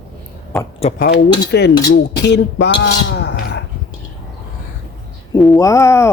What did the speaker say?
ผัดกะเพราวุ้นเส้นลูกชิ้นปลา ว้า